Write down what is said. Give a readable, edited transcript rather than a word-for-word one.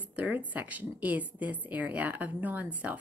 Third section is this area of non-self.